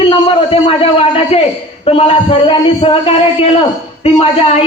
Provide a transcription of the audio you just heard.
Number होते माझ्या वार्डाचे, तर मला सर्वांनी सहकार्य केलं. ती माझ्या आई.